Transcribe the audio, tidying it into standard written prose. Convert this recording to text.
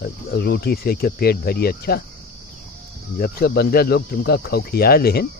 रोटी सेक के पेट भरी। अच्छा, जब से बंदर लोग तुमका खौखिया लेहन।